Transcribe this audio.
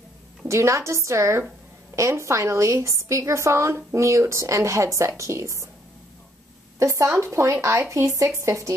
Do not disturb, and finally, speakerphone, mute, and headset keys. The SoundPoint IP650